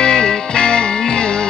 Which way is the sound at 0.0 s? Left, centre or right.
Left.